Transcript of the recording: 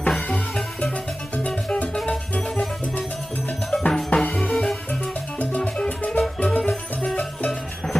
(no speech)